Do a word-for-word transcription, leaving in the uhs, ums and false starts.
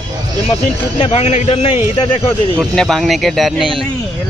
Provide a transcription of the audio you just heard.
ये मशीन टूटने भांगने की डर नहीं। इधर देखो दीदी, टूटने भांगने के डर नहीं। नहीं।